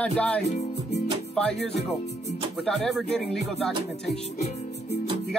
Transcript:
Died 5 years ago without ever getting legal documentation. He